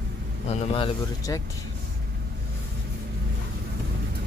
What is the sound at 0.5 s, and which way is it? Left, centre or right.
Speech, centre.